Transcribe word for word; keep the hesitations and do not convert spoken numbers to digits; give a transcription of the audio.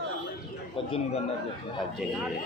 పద్దెనిమిదిన్నర. పద్దెనిమిది.